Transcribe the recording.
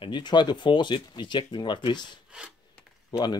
And you try to force it, ejecting like this, go.